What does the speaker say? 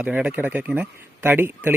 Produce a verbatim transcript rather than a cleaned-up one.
ഇടയ്ക്കിടയ്ക്കൊക്കെ ഇങ്ങനെ തടി തെളി.